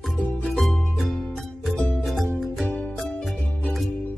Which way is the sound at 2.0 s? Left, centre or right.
Centre.